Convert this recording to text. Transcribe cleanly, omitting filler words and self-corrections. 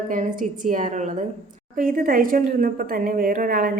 ഒക്കെയാണ് സ്റ്റിച്ച് ചെയ്യാറുള്ളത്. അപ്പോൾ ഇത് തയ്ച്ചുകൊണ്ടിരുന്നപ്പോൾ തന്നെ വേറൊരാളെന്നെ.